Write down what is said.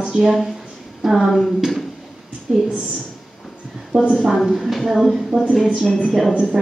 Year. It's lots of fun. I play lots of instruments and get lots of friends.